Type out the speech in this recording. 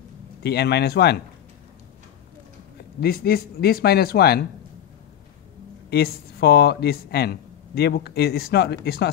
Tn minus 1. This minus 1 is for this n. Dia it's not.